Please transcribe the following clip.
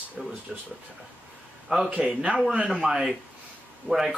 It was just a test. Okay, now we're into my what I